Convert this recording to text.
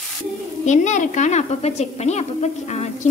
எண்ணெய் இருக்கான்னு அப்பப்போ செக் பண்ணி அப்பப்போ.